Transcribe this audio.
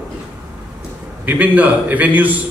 विभिन्न एभेन्युज।